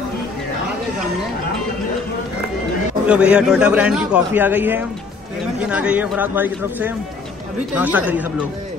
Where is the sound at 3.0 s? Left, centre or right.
Centre.